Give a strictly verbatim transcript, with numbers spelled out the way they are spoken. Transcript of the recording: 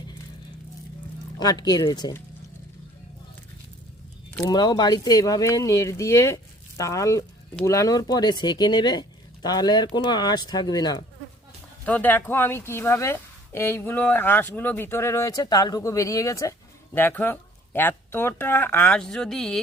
আটকে রয়েছে। তোমরাও বাড়িতে এভাবে নেট দিয়ে তাল গুলানোর পরে সেকে নেবে, তাহলে আর কোনো আঁশ থাকবে না। তো দেখো আমি কিভাবে এইগুলো আঁশগুলো ভিতরে রয়েছে, তালটুকু বেরিয়ে গেছে। দেখো এতটা আঁশ যদি।